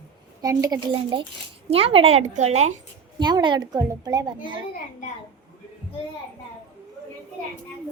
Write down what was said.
രണ്ട് കട്ടിലുണ്ട്. ഞാൻ ഇവിടെ കിടക്കുള്ളേ, ഞാൻ ഇവിടെ കിടക്കുള്ളൂ. ഇപ്പോഴേ പറഞ്ഞു. രണ്ടാളും.